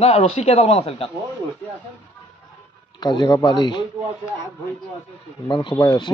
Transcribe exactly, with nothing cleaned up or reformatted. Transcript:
না, ৰছী কেইডালমান আছিল তাত? কাজিৰঙা পালি ইমান সোমাই আছে।